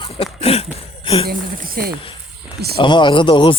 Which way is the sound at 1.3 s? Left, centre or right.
Right.